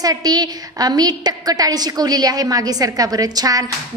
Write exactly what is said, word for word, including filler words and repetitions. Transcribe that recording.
साठी मी टक्कटाळी शिकवलेली आहे. मागे सरका बरं छान.